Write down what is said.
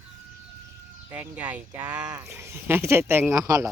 แตงใหญ่จ้า ไม่ใช่แตงงอเหรอ